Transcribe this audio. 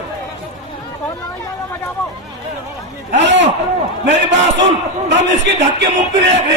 Hello, मेरी बात सुन, तुम इसकी धक्के मुक्की देख रहे।